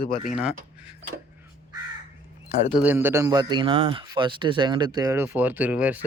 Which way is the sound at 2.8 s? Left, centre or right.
Centre.